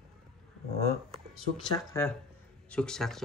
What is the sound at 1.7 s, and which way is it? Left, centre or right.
Speech, centre.